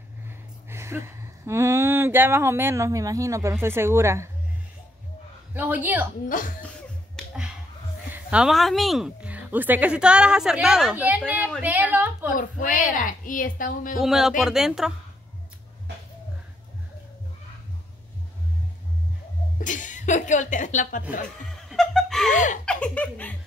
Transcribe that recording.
Ya más o menos, me imagino, pero no estoy segura. Los hoyidos. No. Vamos, Jazmín. Usted casi todas las ha acertado. Tiene pelo por fuera y está húmedo por dentro. Que voltea la patrona.